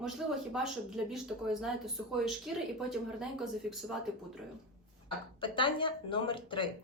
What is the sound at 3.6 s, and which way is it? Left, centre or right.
Speech, centre.